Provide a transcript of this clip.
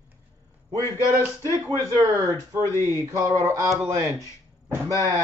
We've got a Stick Wizard for the Colorado Avalanche, Matt.